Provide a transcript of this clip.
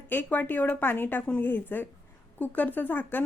एक वाटी एवढं पाणी टाकून घ्यायचं. कुकरचं झाकण.